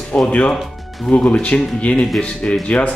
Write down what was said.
Audio Google için yeni bir cihaz.